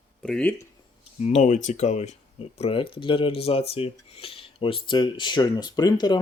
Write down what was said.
Привіт! Новий цікавий проект для реалізації. Ось це щойно з принтера.